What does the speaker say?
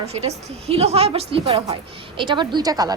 এটা হিলও হয়, আবার স্লিপারও হয়। এটা আবার দুইটা কালার।